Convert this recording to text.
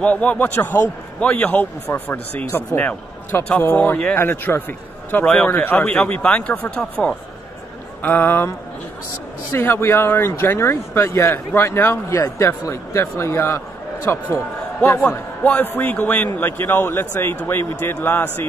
What's your hope? What are you hoping for the season Top four. Now? Top four, yeah. And a trophy. Top four and a trophy. Are we banker for top four? See how we are in January, but yeah, right now, yeah, definitely top four. What if we go in, like, you know, let's say the way we did last season?